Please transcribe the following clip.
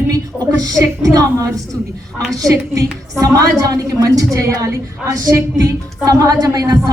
ఒక శక్తిగా మారుస్తుంది. ఆ శక్తి సమాజానికి మంచి చేయాలి. ఆ శక్తి సమాజమైన.